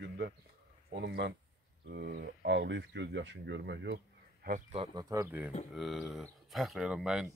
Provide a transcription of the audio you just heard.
Gündə onun mən ağlayıb göz yaşını görmək yox, hətta nətər deyim, fəxr eləməyin.